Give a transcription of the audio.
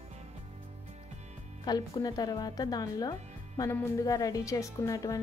కలుపుకున్న తర్వాత దానిలో మనం ముందుగా రెడీ చేసుకున్నటువంటి